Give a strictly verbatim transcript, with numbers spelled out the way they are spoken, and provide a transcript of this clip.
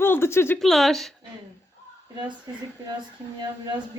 Oldu çocuklar. Evet. Biraz fizik, biraz kimya, biraz.